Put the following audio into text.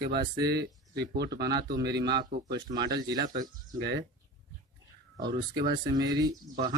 के बाद से रिपोर्ट बना तो मेरी माँ को पोस्टमार्टम जिला पर गए और उसके बाद से मेरी बहन।